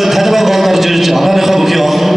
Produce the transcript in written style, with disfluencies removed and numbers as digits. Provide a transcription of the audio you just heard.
Талибан голд орж ирж онооныхоо бүхий олон.